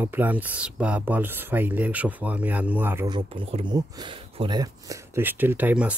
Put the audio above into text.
Plants বা bulbs পাইলে শপো আমি আনমু, আরও রোপণ করমু পরে। তো স্টিল টাইম আছে।